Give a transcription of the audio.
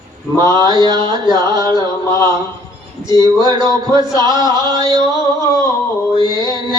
માયા જાળમાં જીવડો ફસાયો એને.